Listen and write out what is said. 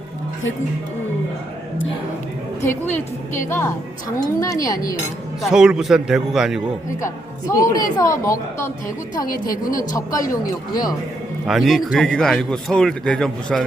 대구의 두께가 장난이 아니에요. 그러니까, 서울, 부산, 대구가 아니고. 그러니까 서울에서 먹던 대구탕의 대구는 젓갈용이었고요. 이거는 아니, 그 얘기가 아니고 서울, 대전, 부산.